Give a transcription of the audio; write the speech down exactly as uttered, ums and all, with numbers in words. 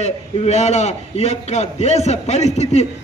ఈవేళ ఈ యొక్క దేశ పరిస్థితి.